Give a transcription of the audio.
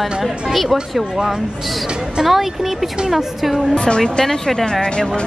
Eat what you want. And all you can eat between us two. So we finished our dinner. It was